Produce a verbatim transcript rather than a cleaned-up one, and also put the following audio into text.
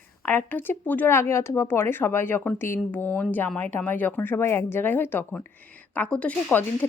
আর একটা হচ্ছে পুজোর আগে অথবা পরে, সবাই যখন তিন বোন জামাই টামাই যখন সবাই এক জায়গায় হয় তখন। কাকু তো সেই কদিন থেকে।